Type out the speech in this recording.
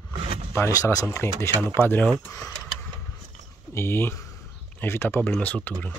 Para a instalação do cliente, deixar no padrão e evitar problemas futuros.